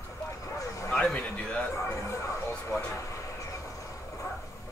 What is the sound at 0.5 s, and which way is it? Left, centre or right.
Bow-wow, left.